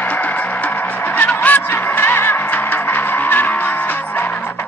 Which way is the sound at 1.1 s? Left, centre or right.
Left.